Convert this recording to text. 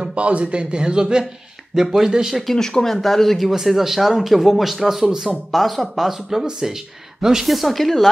Pause e tentem resolver. Depois deixe aqui nos comentários o que vocês acharam, que eu vou mostrar a solução passo a passo para vocês. Não esqueçam aquele like.